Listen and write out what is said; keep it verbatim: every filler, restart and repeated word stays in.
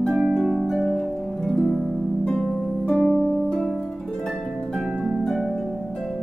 (no speech)